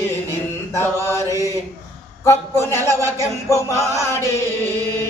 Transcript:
ನಿಂತವರೇ, ಕಪ್ಪು ನೆಲವ ಕೆಂಪು ಮಾಡಿ.